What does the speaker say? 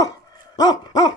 (no speech)